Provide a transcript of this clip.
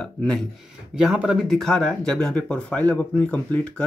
नहीं। यहाँ पर अभी दिखा रहा है, जब यहाँ पे प्रोफाइल अब अपनी कंप्लीट कर।